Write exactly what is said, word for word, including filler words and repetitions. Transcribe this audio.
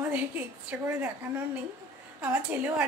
তোমাদেরকে এক্সট্রা করে দেখানোর নেই। আমার ছেলেও।